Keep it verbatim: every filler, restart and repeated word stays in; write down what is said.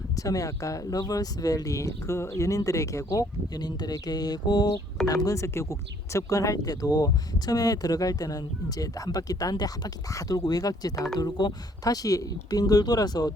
처음에 아까 Lovers Valley, 그 연인들의 계곡, 연인들의 계곡, 남근석 계곡 접근할 때도 처음에 들어갈 때는 이제 한 바퀴 딴 데 한 바퀴 다 돌고 외곽지 다 돌고 다시 빙글 돌아서.